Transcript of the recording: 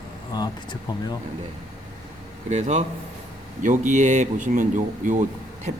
아, 기체펌이요? 네. 그래서 여기에 보시면 요 탭.